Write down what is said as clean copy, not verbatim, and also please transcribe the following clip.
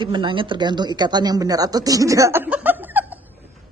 Menangnya tergantung ikatan yang benar atau tidak.